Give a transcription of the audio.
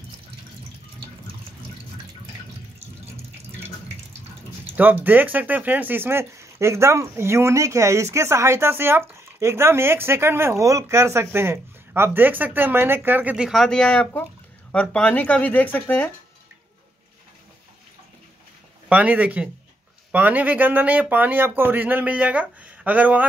तो आप देख सकते हैं फ्रेंड्स, इसमें एकदम यूनिक है। इसके सहायता से आप एकदम 1 सेकंड में होल कर सकते हैं। आप देख सकते हैं मैंने करके दिखा दिया है आपको। और पानी का भी देख सकते हैं, पानी देखिए, पानी भी गंदा नहीं है, पानी आपको ओरिजिनल मिल जाएगा। अगर वहाँ